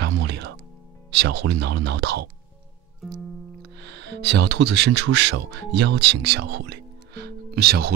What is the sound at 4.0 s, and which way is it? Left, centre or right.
Speech, right.